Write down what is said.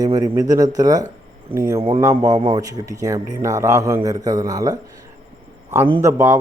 அதேமாதிரி மிதுனத்தில் நீங்கள் 1ஆம் பாவமாக வச்சுக்கிட்டீங்க அப்படின்னா ராகு அங்கே இருக்கிறதுனால அந்த பாவ.